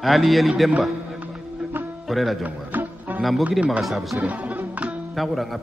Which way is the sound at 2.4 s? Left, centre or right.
Right.